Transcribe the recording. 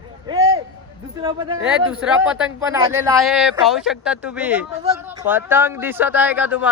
दुसरा पतंग. ए, दुसरा पतंग पण आलेला आहे, पाहू शकता तुम्ही. पतंग दिसत आहे का तुम्हाला?